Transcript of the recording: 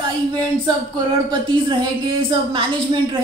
Event, सब करोड़पतिज रहेंगे, सब मैनेजमेंट।